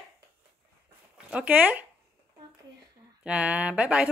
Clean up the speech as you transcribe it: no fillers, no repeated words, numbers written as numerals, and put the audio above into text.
โอเค โอเคค่ะ จ้า บ๊ายบาย.